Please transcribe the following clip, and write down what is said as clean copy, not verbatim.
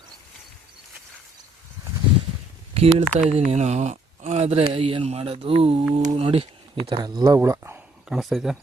ಕೀಳ್ತಾ ಇದ್ದೀನಿ ಏನೋ, ಆದರೆ ಏನು ಮಾಡೋದು ನೋಡಿ. ಈ ಥರ ಎಲ್ಲ ಹುಳ ಕಾಣಿಸ್ತೈತೆ.